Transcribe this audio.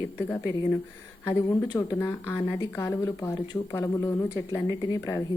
ఎత్తుగా పెరిగెను. అది ఉండు చోటున ఆ నది కాలువలు పారుచు పొలములోను చెట్లన్నిటినీ ప్రవహించెను.